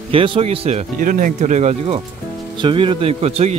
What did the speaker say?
계속 있어요. 이런 형태로 해가지고 저 위로도 있고 저기.